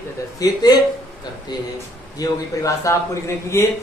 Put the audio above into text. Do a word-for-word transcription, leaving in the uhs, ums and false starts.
प्रदर्शित करते हैं। ये होगी परिभाषा आपको लिखने के लिए।